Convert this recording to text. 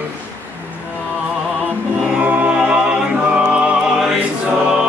Naman.